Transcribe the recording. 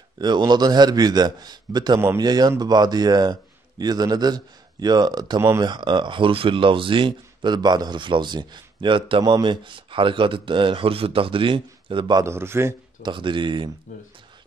Onlardan her biri de bir tamamiye yan bir ba'diye ya da nedir? Ya tamamı hurufu lafzi ve de ba'd huruf lafzi. Ya tamamı harekat hurufu takdiri ya da ba'd hurufu takdiri. Evet.